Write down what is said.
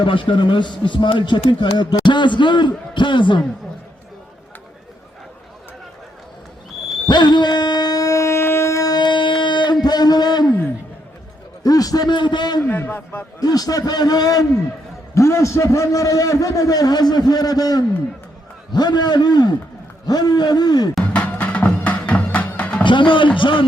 Başkanımız İsmail Çetinkaya. Cazgır Kazım. Pehlivan, pehlivan. İşte meydan, işte pehlivan. Güreş yapanlara yardım eder Hazreti Yaradan. Hani Ali, hani Ali. Kemal Can.